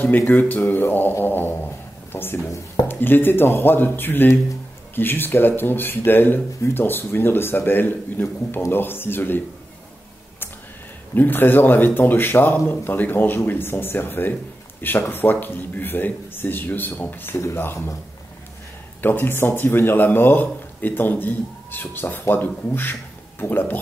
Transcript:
Qui met Goethe dans ces mots. Il était un roi de Thulé qui, jusqu'à la tombe fidèle, eut en souvenir de sa belle une coupe en or ciselé. Nul trésor n'avait tant de charme, dans les grands jours il s'en servait, et chaque fois qu'il y buvait, ses yeux se remplissaient de larmes. Quand il sentit venir la mort, étendit sur sa froide couche, pour la porter.